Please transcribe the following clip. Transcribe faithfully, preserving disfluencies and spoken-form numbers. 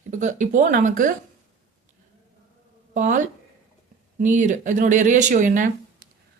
இப்போ இப்போது நமக்கு பால், நீர் இதனுடைய ரேஷியோ என்ன?